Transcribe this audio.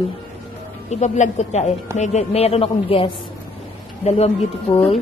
Iba-vlog ko siya eh. Mayroon akong guest. Dalawang beautiful.